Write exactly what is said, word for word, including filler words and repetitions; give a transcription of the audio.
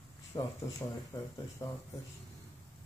Starter, så jeg prøvde, jeg starter.